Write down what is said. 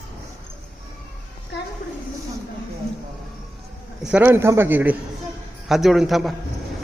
सर्वांनी थांबा की इकडे, हात जोडून थांबा.